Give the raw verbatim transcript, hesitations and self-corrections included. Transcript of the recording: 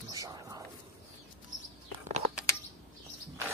Shine.